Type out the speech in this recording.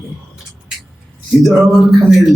মিজানুর রহমান খানের।